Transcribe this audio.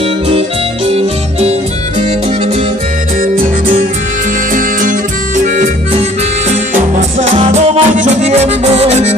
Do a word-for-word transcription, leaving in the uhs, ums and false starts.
Ha pasado mucho tiempo.